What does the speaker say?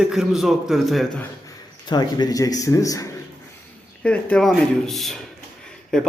Kırmızı okları takip edeceksiniz. Evet, devam ediyoruz. Ve